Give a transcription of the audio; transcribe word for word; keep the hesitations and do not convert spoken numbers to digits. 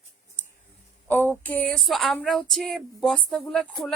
ওকে, so আমরা হচ্ছে বস্তাগুলা খোলা।